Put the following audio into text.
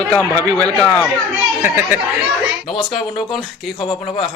Welcome ভাবি, welcome. নমস্কাৰ বন্ধুসকল, কি খবৰ আপোনালোকৰ? আশা।